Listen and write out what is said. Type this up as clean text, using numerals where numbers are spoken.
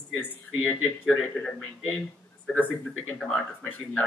is created, curated, and maintained with a significant amount of machine learning.